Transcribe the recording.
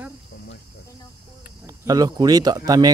Al oscurito. También.